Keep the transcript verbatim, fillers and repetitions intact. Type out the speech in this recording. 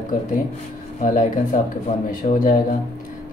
करते हैं all icons आपके फ़ोन में शो हो जाएगा।